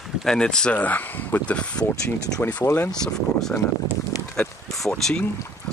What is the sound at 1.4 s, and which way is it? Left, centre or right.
Speech, centre.